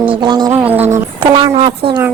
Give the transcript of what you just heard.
பிள்ளை நிறம் வெள்ளை நிறம். துலாம் ராசி.